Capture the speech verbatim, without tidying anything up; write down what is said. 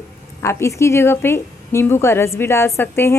आप इसकी जगह पे नींबू का रस भी डाल सकते हैं।